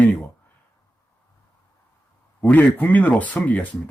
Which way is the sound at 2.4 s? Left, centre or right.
Left.